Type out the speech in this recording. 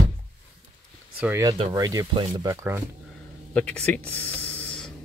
Sorry, you had the radio playing in the background. Electric seats.